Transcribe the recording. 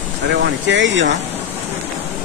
अरे往里接一点啊。